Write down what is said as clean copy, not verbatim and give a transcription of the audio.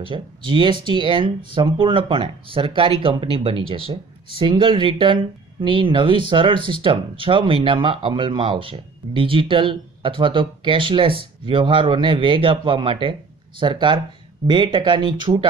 છે. જીએસટીએન સંપૂર્ણપણે સરકારી કંપની બની જશે. સિંગલ રિટર્નની નવી સરળ સિસ્ટમ 6 મહિનામાં અમલમાં આવશે. ડિજિટલ અથવા તો કેશલેસ વ્યવહારોને વેગ આપવા માટે સરકાર 2 ટકાની છૂટ.